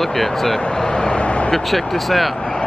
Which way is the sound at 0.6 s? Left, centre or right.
Left.